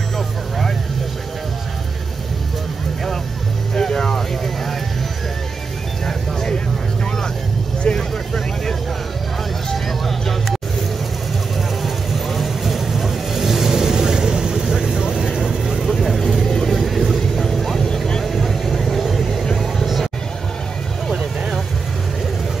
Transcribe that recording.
Go for a ride. Hello. How you doing? Hey, what's going on? James, my friend. Look at it. Filling it now.